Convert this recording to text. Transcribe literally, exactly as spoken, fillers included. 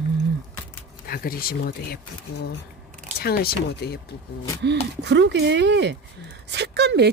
나그리 심어도 예쁘고 창을 심어도 예쁘고. 그러게. 색감.